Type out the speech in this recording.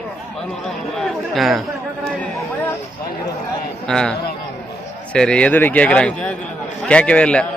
ஆ ஆ சரி, எதுல கேட்குறாங்க? கேட்கவே இல்லை.